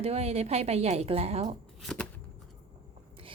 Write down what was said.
ด้วยได้ไพ่ใบใหญ่อีกแล้ว